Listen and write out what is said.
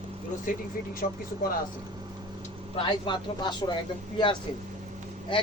এগুলো setting fitting সব কিছু করা আছে। প্রাইস মাত্র 500 টাকা, একদম ক্লিয়ার সেল।